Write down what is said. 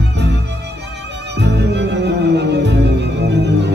(no speech)